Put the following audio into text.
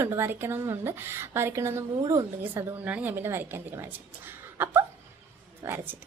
വരയ്ക്കണമെന്നുണ്ട്, വരയ്ക്കണമെന്ന് മൂടുണ്ട് guys. അതുകൊണ്ടാണ് ഞാൻ പിന്നെ വരയ്ക്കാൻ തീരുമാനിച്ചത്. അപ്പം വരച്ചിട്ട്.